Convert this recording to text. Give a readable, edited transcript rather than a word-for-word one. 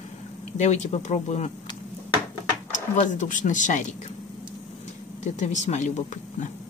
Давайте попробуем воздушный шарик. Это весьма любопытно.